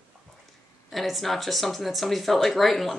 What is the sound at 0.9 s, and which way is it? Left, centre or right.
Speech, centre.